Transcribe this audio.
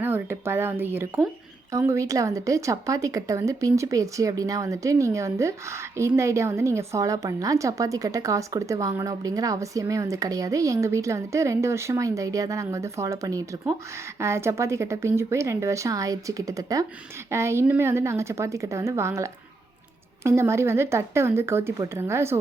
ஒரு டிப்பாக தான் வந்து இருக்கும். உங்கள் வீட்டில் வந்துட்டு சப்பாத்தி கட்டை வந்து பிஞ்சு போயிடுச்சு அப்படின்னா வந்துட்டு நீங்கள் வந்து இந்த ஐடியா வந்து நீங்கள் ஃபாலோ பண்ணலாம். சப்பாத்தி கட்டை காசு கொடுத்து வாங்கணும் அப்படிங்கிற அவசியமே வந்து கிடையாது. எங்கள் வீட்டில் வந்துட்டு 2 வருஷமாக இந்த ஐடியா தான் நாங்கள் வந்து ஃபாலோ பண்ணிகிட்ருக்கோம். சப்பாத்தி கட்டை பிஞ்சு போய் 2 வருஷம் ஆயிடுச்சு கிட்டத்தட்ட. இன்னுமே வந்து நாங்கள் சப்பாத்தி கட்டை வந்து வாங்கலை. இந்த மாதிரி வந்து தட்டை வந்து கவுத்தி போட்டுருங்க. ஸோ.